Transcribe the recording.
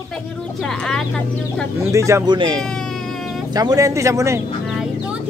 Pengen rujakan tadi udah. Endi jambune? Jambune endi jambune? Nah, itu.